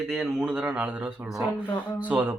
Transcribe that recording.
3 தடவை 4 தடவை சொல்கிறோம். சொல்றோம். ஸோ அதை.